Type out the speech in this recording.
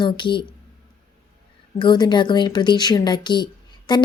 നോക്കി. ഗൗതം രാഘവനിൽ പ്രതീക്ഷയുണ്ടാക്കി. തന്റെ.